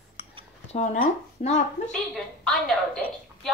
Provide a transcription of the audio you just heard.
Sonra ne yapmış? Bir gün anne ördek.